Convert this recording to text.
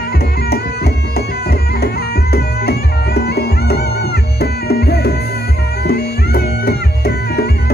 (no speech)